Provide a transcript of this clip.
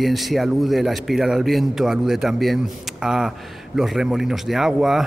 Si alude la espiral al viento, alude también a los remolinos de agua.